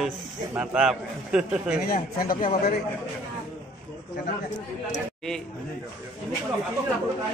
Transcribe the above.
Mantap. Ininya sendoknya Pak Ferry. Sendoknya.